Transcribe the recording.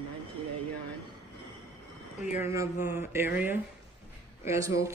1989. We are another area. There's more.